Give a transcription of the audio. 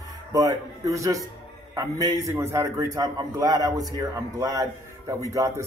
But it was just amazing. We had a great time. I'm glad I was here. I'm glad that we got this.